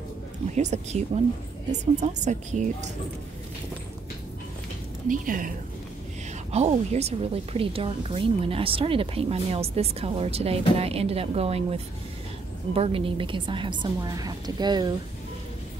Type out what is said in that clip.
Oh, here's a cute one. This one's also cute. Neato. Oh, here's a really pretty dark green one. I started to paint my nails this color today, but I ended up going with burgundy because I have somewhere I have to go.